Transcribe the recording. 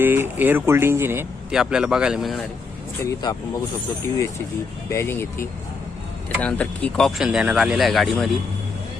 Air cooled engine आहे, ते आपल्याला बघायला मिळणार आहे. तर इथं आपण बघू शकतो TVSची जी बॅजिंग आहे ती. त्याच्यानंतर किक ऑप्शन देण्यात आलेला आहे गाडीमध्ये.